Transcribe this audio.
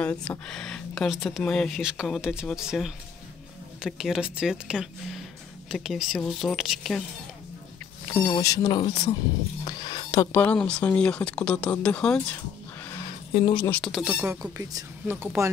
Нравится. Кажется, это моя фишка. Вот эти вот все такие расцветки, такие все узорчики. Мне очень нравится. Так, пора нам с вами ехать куда-то отдыхать. И нужно что-то такое купить на купальник.